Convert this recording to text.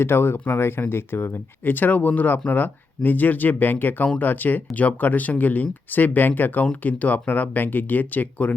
সেটাও আপনারা এখানে দেখতে পাবেন। এছাড়াও বন্ধুরা, আপনারা নিজের যে ব্যাংক অ্যাকাউন্ট আছে জব কার্ডের সঙ্গে লিঙ্ক, সেই ব্যাংক অ্যাকাউন্ট কিন্তু আপনারা ব্যাংকে গিয়ে চেক করে।